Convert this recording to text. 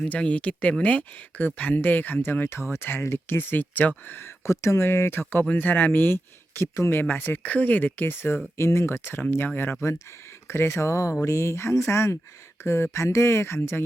감정이 있기 때문에 그 반대의 감정을 더 잘 느낄 수 있죠. 고통을 겪어본 사람이 기쁨의 맛을 크게 느낄 수 있는 것처럼요, 여러분. 그래서 우리 항상 그 반대의 감정이